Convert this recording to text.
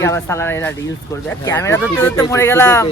আবার সালারা এরা রিলস করবে, ক্যামেরা ধরতে ধরতে মরে গেলাম।